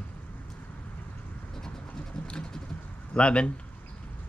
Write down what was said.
Lemon.